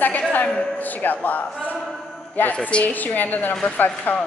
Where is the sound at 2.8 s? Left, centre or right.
Left.